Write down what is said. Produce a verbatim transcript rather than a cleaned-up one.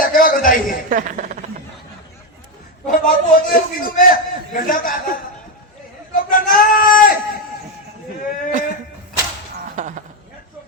કેવા ગંધાઈ છે? બાપુ હતું એવું કીધું મેં ગંધાતા હતા. હેલિકોપ્ટર નહીં. એ.